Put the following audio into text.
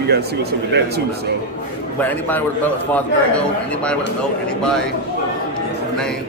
We gotta see what's up with that too. So, but anybody with a belt, as far as the go, anybody with a belt, anybody name.